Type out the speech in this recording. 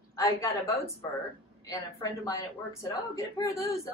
I got a bone spur, and a friend of mine at work said, oh, get a pair of those.